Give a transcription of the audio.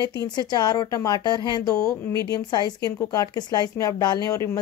3 से 4 और टमाटर हैं 2 मीडियम साइज़ के, इनको काट के स्लाइस में आप डालें और।